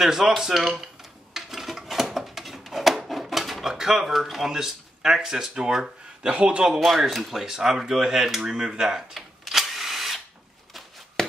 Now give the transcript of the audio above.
There's also a cover on this access door that holds all the wires in place. I would go ahead and remove that.